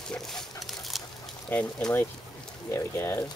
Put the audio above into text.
Here. And Emily, there we go.